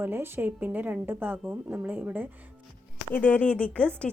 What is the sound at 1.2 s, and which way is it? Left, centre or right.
Speech, right.